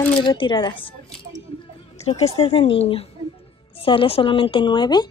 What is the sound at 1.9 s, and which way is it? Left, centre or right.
A woman's voice, left.